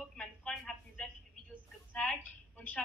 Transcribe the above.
Meine Freundin hat mir sehr viele Videos gezeigt und ich habe